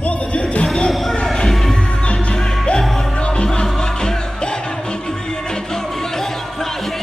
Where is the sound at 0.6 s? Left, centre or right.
Centre.